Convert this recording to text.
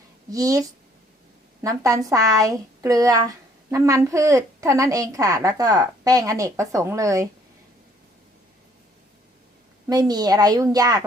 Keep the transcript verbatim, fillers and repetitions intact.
ยีสต์ น้ำตาลทราย เกลือ น้ำมันพืชเท่านั้นเองค่ะ แล้วก็แป้งอเนกประสงค์เลย ไม่มีอะไรยุ่งยาก